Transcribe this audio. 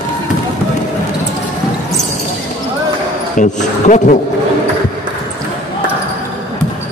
Escoto.